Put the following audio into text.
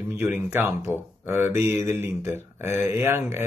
Il migliore in campo dell'Inter. E